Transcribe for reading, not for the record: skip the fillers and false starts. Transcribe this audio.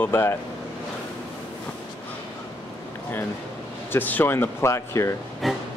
That. And just showing the plaque here.